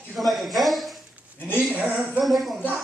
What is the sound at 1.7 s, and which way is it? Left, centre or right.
Speech, right.